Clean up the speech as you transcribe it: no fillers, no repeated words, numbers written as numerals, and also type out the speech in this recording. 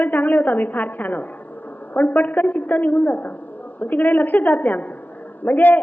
चांगले होतो आम्ही, फार छान आहोत, पण पटकन चित्त निघून जातं, मग तिकडे लक्ष जात नाही आमचं. म्हणजे.